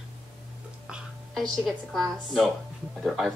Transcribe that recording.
I should get to class. No. Either I've